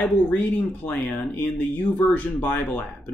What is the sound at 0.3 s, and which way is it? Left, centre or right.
Speech, left.